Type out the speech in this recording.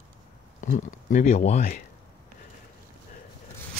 Maybe a Y.